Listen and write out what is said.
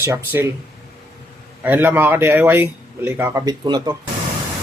Shop seal. Ayan lang mga ka-DIY, bali kakabit ko na to.